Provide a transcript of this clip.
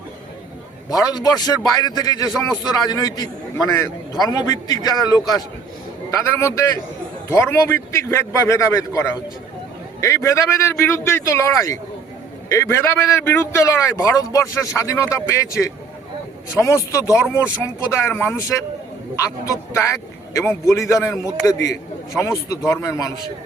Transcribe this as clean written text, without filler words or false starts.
ভারতবর্ষের বাইরে থেকে যে সমস্ত রাজনৈতিক মানে ধর্মভিত্তিক যারা লোক আসবে, তাদের মধ্যে ধর্মভিত্তিক ভেদ বা ভেদাভেদ করা হচ্ছে। এই ভেদাভেদের বিরুদ্ধেই তো লড়াই, এই ভেদাভেদের বিরুদ্ধে লড়াই। ভারতবর্ষের স্বাধীনতা পেয়েছে সমস্ত ধর্ম সম্প্রদায়ের মানুষের আত্মত্যাগ এবং বলিদানের মধ্যে দিয়ে, সমস্ত ধর্মের মানুষের।